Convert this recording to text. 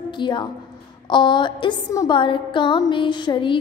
किया और इस मुबारक काम में शरीक।